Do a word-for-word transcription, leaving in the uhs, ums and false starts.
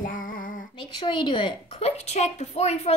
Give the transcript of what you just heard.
Make sure you do a quick check before you throw